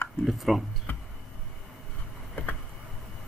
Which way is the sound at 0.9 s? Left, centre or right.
Left.